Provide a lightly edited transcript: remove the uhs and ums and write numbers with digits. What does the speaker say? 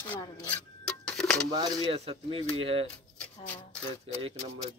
सोमवार भी है, सप्तमी भी है। हाँ। चैत का एक नंबर।